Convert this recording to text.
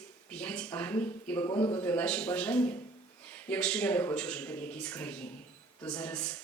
П'ять армій і виконувати наші бажання? Якщо я не хочу жити в якійсь країні, то зараз.